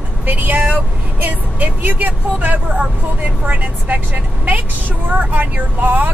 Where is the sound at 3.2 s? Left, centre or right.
Right.